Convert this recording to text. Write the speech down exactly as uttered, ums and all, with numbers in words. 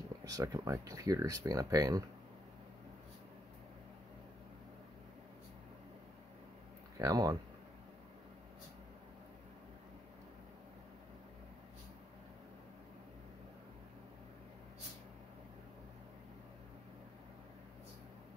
Give me a second, my computer's being a pain. Come on.